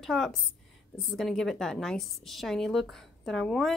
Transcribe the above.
Tops. This is going to give it that nice shiny look that I want.